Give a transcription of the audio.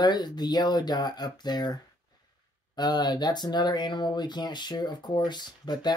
The yellow dot up there, that's another animal we can't shoot, of course, but that